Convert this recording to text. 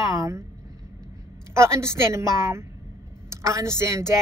Mom, an understanding mom, an understanding dad.